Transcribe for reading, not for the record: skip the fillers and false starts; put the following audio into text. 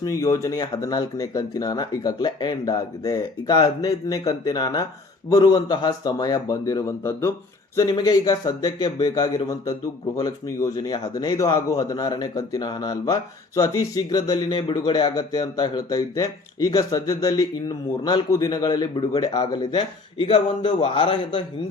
ಯೋಜನೆಯ 14ನೇ ಕಂತಿನ ಹಣ ಈಗಾಗಲೇ ಎಂಡ್ ಆಗಿದೆ. ಈಗ 15ನೇ ಕಂತಿನ ಹಣ ಬರುವಂತಹ ಸಮಯ ಬಂದಿರುವಂತದ್ದು. ಸೊ ನಿಮಗೆ ಈಗ ಸದ್ಯಕ್ಕೆ ಬೇಕಾಗಿರುವಂತದ್ದು ಗೃಹಲಕ್ಷ್ಮಿ ಯೋಜನೆಯ 15 ಹಾಗೂ 16ನೇ ಕಂತಿನ ಹಣ ಅಲ್ವಾ? ಸೊ ಅತಿ ಶೀಘ್ರದಲ್ಲಿನೇ ಬಿಡುಗಡೆ ಆಗತ್ತೆ ಅಂತ ಹೇಳ್ತಾ ಇದ್ದೆ. ಈಗ ಸದ್ಯದಲ್ಲಿ ಇನ್ನು 3-4 ದಿನಗಳಲ್ಲಿ ಬಿಡುಗಡೆ ಆಗಲಿದೆ. ಈಗ ಒಂದು ವಾರದ ಹಿಂದೆ.